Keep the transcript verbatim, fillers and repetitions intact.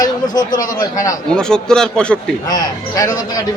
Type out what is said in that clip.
উনসত্তর হাজার ভাই ফাইনাল। উনসত্তর আর পঁয়ষট্টি। হ্যাঁ, চার হাজার টাকা।